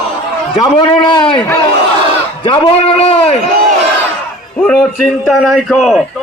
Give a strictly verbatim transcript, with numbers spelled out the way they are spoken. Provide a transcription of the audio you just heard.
যাব না নাই, যাব না নাই, কোনো চিন্তা নাই খো।